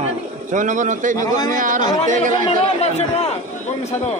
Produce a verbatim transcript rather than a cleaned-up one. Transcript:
छह नंबर नते ᱧᱚᱜᱚᱜ ᱢᱮ ᱟᱨ ᱦᱟᱱᱛᱮ ᱜᱮᱞᱟᱝ ᱪᱟᱞᱟᱜ ᱠᱟᱱᱟ।